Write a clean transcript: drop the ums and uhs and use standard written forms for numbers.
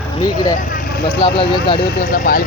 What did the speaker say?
मी इकडे आहे. बसला आपला विवेक गाडीवरती बसला पाहायला.